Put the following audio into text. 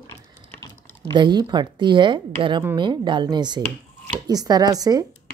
दही फटती है गरम में डालने से। तो इस तरह से।